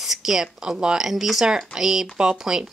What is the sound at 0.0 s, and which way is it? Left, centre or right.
Speech, centre.